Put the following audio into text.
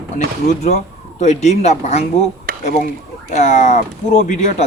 অনেক রুদ্র। তো এই ডিমটা ভাঙবো এবং পুরো ভিডিওটা।